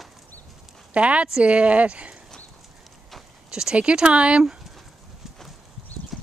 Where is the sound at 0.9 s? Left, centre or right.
Right.